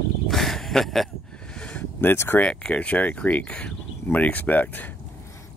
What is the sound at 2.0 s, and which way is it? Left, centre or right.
Speech, left.